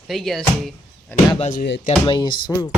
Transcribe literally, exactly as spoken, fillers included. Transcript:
થઈ ગયા છે. અને આ બાજુ અત્યારમાં અહીં શું?